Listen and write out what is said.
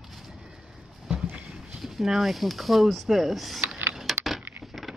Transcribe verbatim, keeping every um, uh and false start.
Now I can close this.